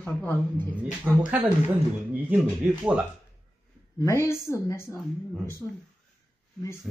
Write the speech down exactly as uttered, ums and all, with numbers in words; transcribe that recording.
好不好的问题。你我看到你的努，你已经努力过了。没事没事，没事，没事。